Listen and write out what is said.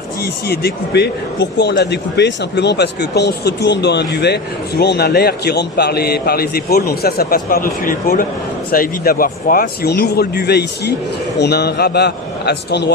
Ici est découpée. Pourquoi on l'a découpée? Simplement parce que quand on se retourne dans un duvet, souvent on a l'air qui rentre par les épaules, donc ça passe par-dessus l'épaule, ça évite d'avoir froid. Si on ouvre le duvet ici, on a un rabat à cet endroit.